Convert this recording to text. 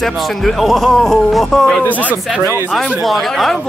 Dude. Oh, whoa, whoa. Yo, this is some crazy shit. I'm vlogging.